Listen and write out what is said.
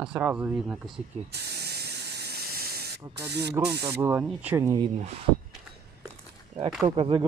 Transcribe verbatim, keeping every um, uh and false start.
Сразу видно косяки. Пока без грунта было, ничего не видно. Как только загрузил.